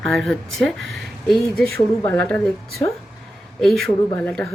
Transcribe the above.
আর হচ্ছে এই যে সরু বালাটা দেখছো, এই সরু বালাটা।